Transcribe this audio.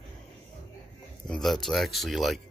And that's actually like